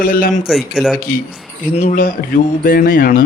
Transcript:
എല്ലാം കൈക്കലാക്കി എന്നുള്ള രൂപേണയാണ്.